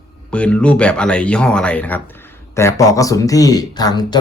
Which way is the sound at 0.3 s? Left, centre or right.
Centre.